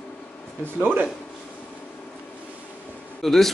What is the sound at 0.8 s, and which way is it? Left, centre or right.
Speech, right.